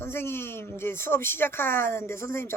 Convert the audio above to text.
선생님 이제 수업 시작하는데 선생님.